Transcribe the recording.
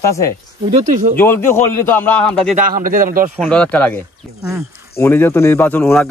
আছে। জলদি করলে তো আমরা 10-15 হাজার টাকা লাগে। উনি যেহেতু নির্বাচন ওনার।